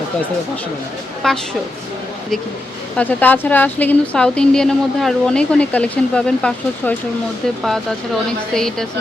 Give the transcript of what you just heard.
Price থাকবে 500 টাকা। 500। দেখি। আচ্ছা, তাছাড়া আসলে কিন্তু সাউথ ইন্ডিয়ানের মধ্যে আরও অনেক অনেক কালেকশন পাবেন 500-600-র মধ্যে। বা তাছাড়া অনেক সেট আছে।